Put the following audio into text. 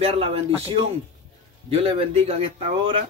Enviar la bendición. Dios le bendiga en esta hora.